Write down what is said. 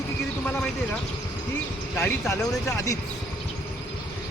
चुकी केली तुम्हाला माहिती आहे का, की गाडी चालवण्याच्या आधीच.